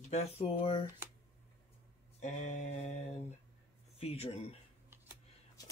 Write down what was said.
Bethor and Phaedron.